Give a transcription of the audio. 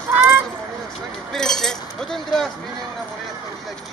¿Cuántas monedas hay? Espérense, ¿no tendrás, viene una moneda escondida aquí?